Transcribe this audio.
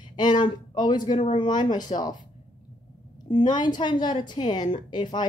And I'm always going to remind myself, 9 times out of 10, if I